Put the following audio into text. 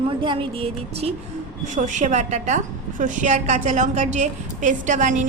মধ্যে আমি দিয়ে দিচ্ছি সর্ষে বাটাটা, সর্ষে আর কাঁচা লঙ্কার যে পেস্টটা বানিয়ে।